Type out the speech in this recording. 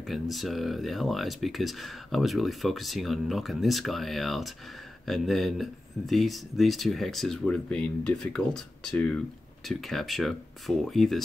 The Allies, because I was really focusing on knocking this guy out, and then these two hexes would have been difficult to capture for either.